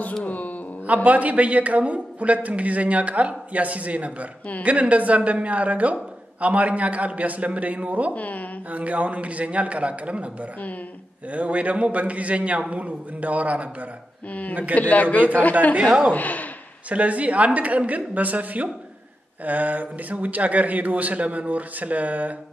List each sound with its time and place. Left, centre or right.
0.2 s speech: left
0.8 s a man's voice: right
8.1 s a man's voice: left
8.6 s a man's voice: right
14.8 s a man's voice: left
16.9 s a man's voice: right